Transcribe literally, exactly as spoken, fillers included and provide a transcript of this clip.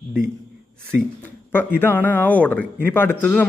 D C. അപ്പോൾ ഇതാണ് ആ ഓർഡർ. ഇനിയിപ്പോൾ അടുത്തത്.